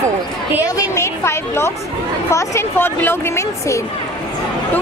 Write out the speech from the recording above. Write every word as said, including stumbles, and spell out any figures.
Here we made five blocks. First and fourth block remain same. To